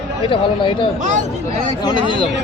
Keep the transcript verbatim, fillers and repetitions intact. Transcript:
এটা ভালো না, এটা। নিয়ে যাবো।